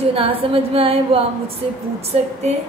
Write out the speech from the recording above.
जो ना समझ में आए वो आप मुझसे पूछ सकते हैं।